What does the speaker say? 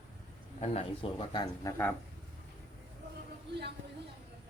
อันไหนสวยกว่ากันนะครับ